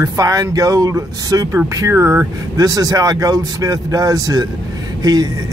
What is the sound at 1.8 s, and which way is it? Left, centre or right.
Speech, right.